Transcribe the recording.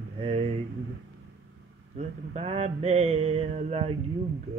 Hey, looking by me like you.